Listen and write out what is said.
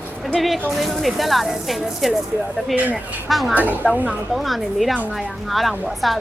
တဖြည်းဖြည်းကုန်ဈေးနှုန်းတွေတက်လာတဲ့အချိန်လည်းဖြစ်လဲပြီးတော့တဖြည်းဖြည်းနဲ့1500နေ3000 3000နေ4500 5000ပေါ့အစ။